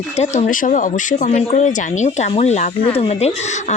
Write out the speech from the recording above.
তোমরা সবাই অবশ্যই কমেন্ট করে জানিও কেমন লাগলো তোমাদের।